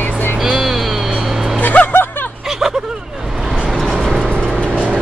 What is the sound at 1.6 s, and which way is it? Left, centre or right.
Music, left.